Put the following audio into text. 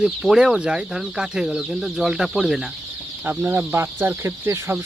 পড়েও যায়, ধরেন কাত হয়ে গেল, কিন্তু জলটা পড়বে না। আপনারা বাচ্চার ক্ষেত্রে সব।